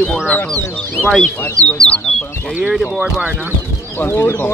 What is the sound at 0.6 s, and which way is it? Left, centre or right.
Speech, left.